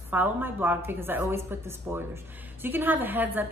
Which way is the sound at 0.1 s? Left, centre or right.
Centre.